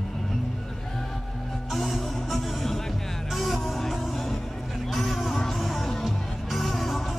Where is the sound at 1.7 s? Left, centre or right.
Centre.